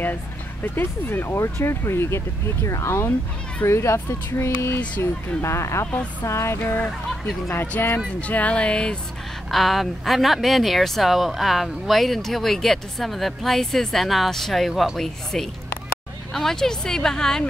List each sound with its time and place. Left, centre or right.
0.7 s speech: left; by 8.9 s centre
9.5 s speech: centre